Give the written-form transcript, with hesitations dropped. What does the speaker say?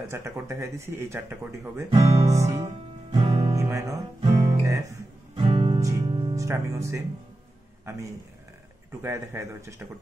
চারটা কর্ড দেখাই দিছি, এই চারটা কর্ডই হবে C, E minor, F, G. স্ট্রামিংও same, আমি টুকায় দেখাই দেওয়ার চেষ্টা করছি।